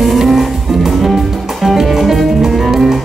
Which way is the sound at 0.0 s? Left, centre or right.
Centre.